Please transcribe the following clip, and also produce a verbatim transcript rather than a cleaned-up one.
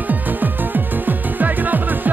Taking over the show.